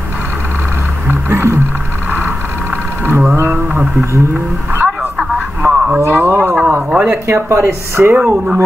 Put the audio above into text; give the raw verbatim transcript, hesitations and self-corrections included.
Vamos lá, rapidinho. Ó, olha quem apareceu no